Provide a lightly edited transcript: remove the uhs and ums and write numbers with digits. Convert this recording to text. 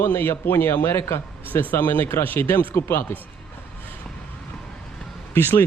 Японія, Америка, все саме найкраще. Йдемо скупатись. Пішли.